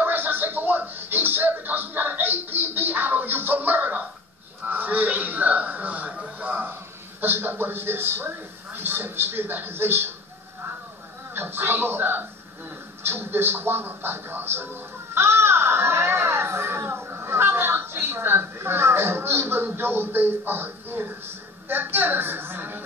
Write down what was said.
Arrest? I said, for what? He said, because we got an APB out on you for murder. Jesus. Wow. I said, God, what is this? He said, the spirit of accusation have come up to disqualify God's anointing. Ah, yes. Come on, Jesus. And even though they are innocent, they're innocent.